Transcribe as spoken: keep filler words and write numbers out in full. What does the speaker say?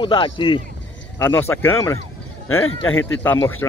Mudar aqui a nossa câmera, né? Que a gente está mostrando.